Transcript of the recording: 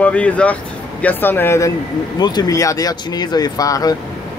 Aber wie gesagt, gestern den Multimilliardär Chinese gefahren.